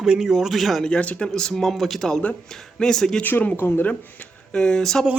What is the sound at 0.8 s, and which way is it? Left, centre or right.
Speech, left.